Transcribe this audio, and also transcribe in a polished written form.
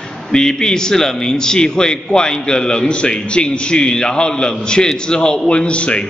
里壁式冷凝器会灌一个冷水进去，然后冷却之后温水。